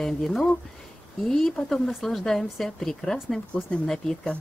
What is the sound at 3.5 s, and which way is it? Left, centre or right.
Speech, left.